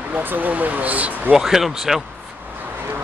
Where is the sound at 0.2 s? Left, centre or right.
Right.